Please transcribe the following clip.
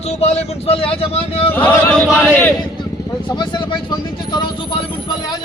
చూపాలి మున్సిపల్ యాజమాన్యం. సమస్యలపై స్పందించి చొరవ చూపాలి మున్సిపల్ యాజమాన్యం.